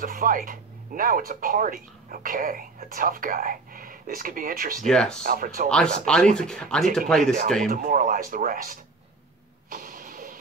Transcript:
A fight. Now it's a party. Okay, a tough guy. This could be interesting. Yes. Alfred told me about this I need to play this game. Demoralize the rest.